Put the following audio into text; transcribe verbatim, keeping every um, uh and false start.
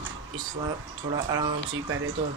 इस बार थोड़ा आराम से पहले तो।